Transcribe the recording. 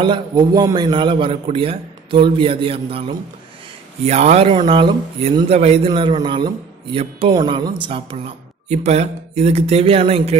ஒவ்வாமையினால் வரக்கூடிய தோல் வியாதியாக இருந்தாலும் யார் வேணாலும் எந்த வயதினர் வேணாலும் எப்போ வேணாலும் சாப்பிட்லாம். இப்போ இதுக்கு தேவையான.